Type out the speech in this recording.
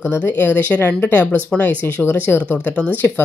ഏകദേശം 2 table spoon icing sugar ചേർത്ത് കൊടുത്തിട്ടൊന്ന് stiff.